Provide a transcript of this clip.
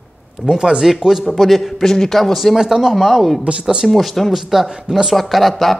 Vão fazer coisas para poder prejudicar você, mas está normal. Você está se mostrando, você está dando a sua cara a tapa.